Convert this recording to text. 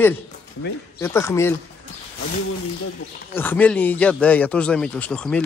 Хмель? Хмель? Это хмель. Они его не едят. Хмель не едят, да, я тоже заметил, что хмель.